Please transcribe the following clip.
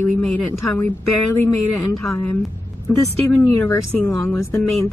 We made it in time. We barely made it in time. The Steven Universe Singalong was the main